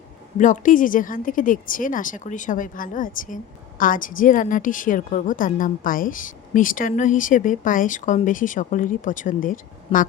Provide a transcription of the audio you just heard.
ব্লগটি যে যেখান থেকে দেখছেন আশা করি সবাই ভালো আছেন। আজ যে রান্নাটি শেয়ার করব তার নাম পায়েস। মিষ্টান্ন হিসেবে পায়েস কম বেশি সকলেরই পছন্দের। মা।